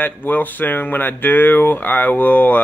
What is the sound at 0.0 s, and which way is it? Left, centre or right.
Speech, left.